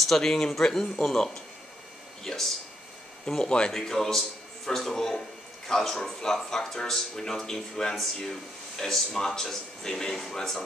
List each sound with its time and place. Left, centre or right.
0.0 s speech: centre